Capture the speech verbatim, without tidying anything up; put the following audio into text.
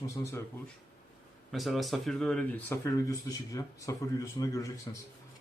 Sebep olur. Mesela Safir'de öyle değil. Safir videosu da çekeceğim. Safir videosunda göreceksiniz.